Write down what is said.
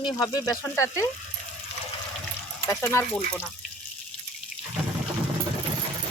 হবে বেসনটাতে, বেসন আর বলবো না।